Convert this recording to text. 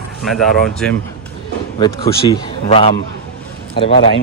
मैं जा रहा हूँ जिम विद खुशी राम। अरे वाह, राइम।